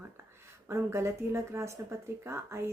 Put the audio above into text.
మనం గలతీయులకు రాసిన పత్రిక.